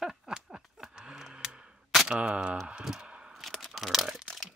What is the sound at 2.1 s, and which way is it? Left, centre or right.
Single-lens reflex camera, right.